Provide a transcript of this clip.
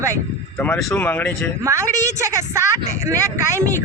ભાઈ. તમારી શું માંગણી છે? માંગણી ઈ છે કે 7 ને કાયમી.